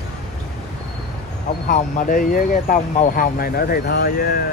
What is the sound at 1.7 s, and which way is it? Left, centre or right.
Speech, left.